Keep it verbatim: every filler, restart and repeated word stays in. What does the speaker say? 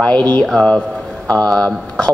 Variety of um,